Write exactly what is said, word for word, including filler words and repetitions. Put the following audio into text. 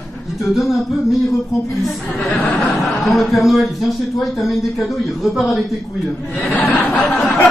Il te donne un peu, mais il reprend plus. Quand le Père Noël, il vient chez toi, il t'amène des cadeaux, il repart avec tes couilles.